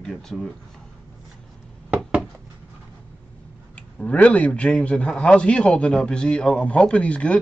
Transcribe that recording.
Get to it. Really, James, and how's he holding up? Is he? I'm hoping he's good.